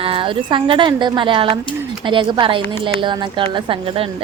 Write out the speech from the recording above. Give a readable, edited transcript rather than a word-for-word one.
ഒരു സങ്കടമുണ്ട്, മലയാളം മര്യാദക്ക് പറയുന്നില്ലല്ലോ എന്നൊക്കെ ഉള്ള സങ്കടമുണ്ട്.